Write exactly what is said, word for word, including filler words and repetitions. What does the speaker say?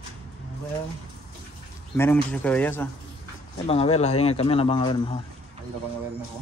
Miren, muchachos, qué belleza. Ahí van a verlas ahí en el camión, las van a ver mejor. Ahí las van a ver mejor.